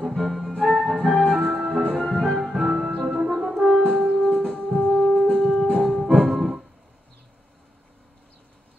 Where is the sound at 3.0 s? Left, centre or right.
Centre.